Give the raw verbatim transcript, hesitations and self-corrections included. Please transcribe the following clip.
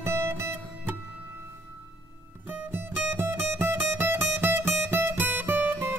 (no speech)